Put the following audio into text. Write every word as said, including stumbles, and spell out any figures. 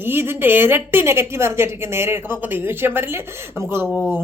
ഈ ഇതിന്റെ ഇരട്ടി നെഗറ്റീവ് എനർജി ആയിട്ടിരിക്കും നേരെ എടുക്കുമ്പോൾ നമുക്ക് ദേഷ്യം വരല്, നമുക്ക്.